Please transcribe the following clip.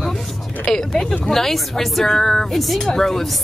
A nice reserved row of